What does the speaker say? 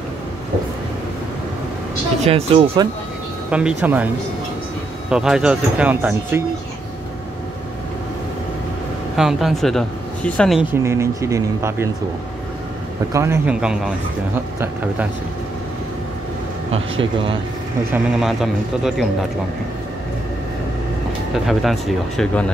7:15，关闭车门。所拍摄是开往淡水，开往淡水的730型007008编组，在高年型刚刚时间在台北淡水。啊，谢谢各位，有下面的妈专门多多订我们的装品，在台北淡水哦，谢谢各位。